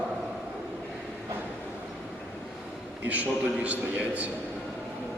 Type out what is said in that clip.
І що тоді стається?